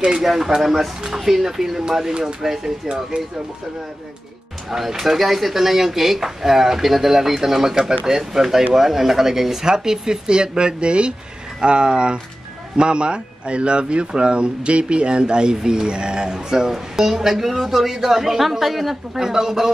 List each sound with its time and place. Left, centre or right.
0.2 s speech: centre
4.6 s speech: centre
9.7 s speech: right; by 18.9 s centre
19.1 s speech: centre